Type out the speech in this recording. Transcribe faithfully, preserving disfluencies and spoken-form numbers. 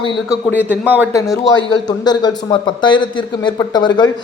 இருக்கக்கூடிய தென் மாவட்ட நிர்வாகிகள், தொண்டர்கள் சுமார் பத்தாயிரத்திற்கும் மேற்பட்டவர்கள்.